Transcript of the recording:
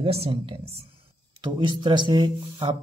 Sentence. तो इस तरह से आप।